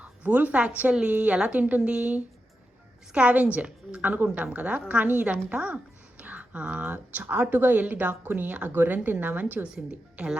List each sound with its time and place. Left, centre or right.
0.0 s a woman's voice: right